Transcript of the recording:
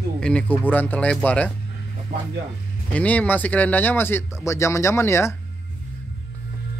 Ini kuburan terlebar ya. Terpanjang. Ini masih kerendanya masih buat zaman-zaman ya.